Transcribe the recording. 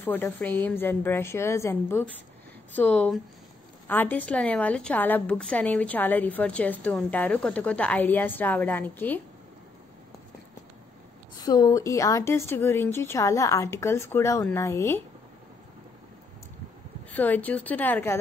Photo frames and brushes and books. So ఆర్టిస్టులు అనేవాళ్ళు చాలా బుక్స్ అనేవి చాలా రిఫర్ చేస్తూ ఉంటారు కొత్త కొత్త ఐడియాస్ రావడానికి. సో ఈ ఆర్టిస్ట్ గురించి చాలా ఆర్టికల్స్ కూడా ఉన్నాయి. సో ఇది చూస్తున్నారు కదా.